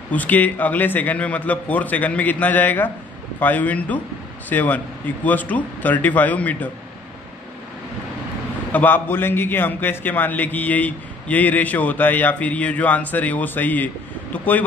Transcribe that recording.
उसके अगले सेकंड में मतलब फोर्थ सेकंड में कितना जाएगा, 5 into 7 equals to 35 metre. अब आप बोलेंगे कि हम कैसे मान ले कि यही रेशो होता है या फिर ये जो आंसर है वो सही है, तो कोई।